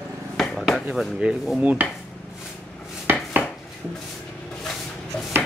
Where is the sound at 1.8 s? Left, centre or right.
Right.